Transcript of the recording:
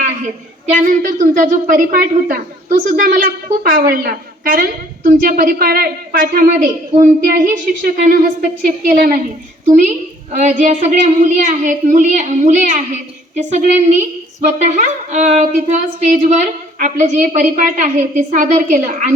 आहेत. त्यानंतर तुमचा जो परिपाठ होता तो सुद्धा मला खूप आवडला, कारण तुमच्या परिपाठामध्ये कोणत्याही शिक्षकानं हस्तक्षेप केला नाही. तुम्ही ज्या सगळ्या मुली आहेत, मुले आहेत, ते सगळ्यांनी स्वतः तिथं स्टेजवर आपलं जे परिपाठ आहे ते सादर केलं आणि.